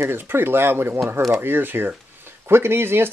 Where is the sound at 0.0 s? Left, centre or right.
Right.